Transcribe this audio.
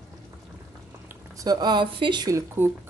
So our fish will cook.